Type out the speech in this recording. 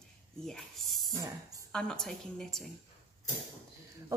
Yes. Yes. I'm not taking knitting.